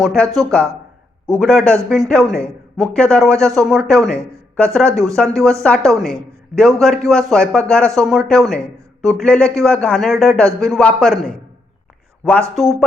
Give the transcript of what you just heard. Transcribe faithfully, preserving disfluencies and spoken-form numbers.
मोठ्या चुका: उघडं डस्टबिन ठेवणे, मुख्य दरवाजासमोर ठेवणे, कचरा दिवसेंदिवस साठवणे, देवघर किंवा स्वयंपाकघरासमोर ठेवणे, तुटलेले किंवा घाणेरडे डस्टबिन वापरणे. वास्तू.